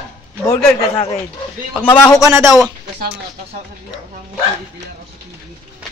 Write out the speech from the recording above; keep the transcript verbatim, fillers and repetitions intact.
Burger ka sa akin. Pag mabaho ka na daw. Kasama, kasama, kasama si Dila sa T V.